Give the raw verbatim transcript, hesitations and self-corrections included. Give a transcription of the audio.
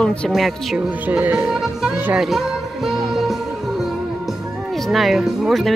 Солнце мягче уже жарит. Не знаю, можно.